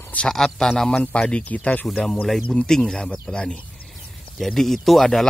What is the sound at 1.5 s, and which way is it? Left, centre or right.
Speech, left.